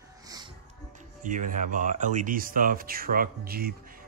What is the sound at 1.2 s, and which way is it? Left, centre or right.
Speech, right.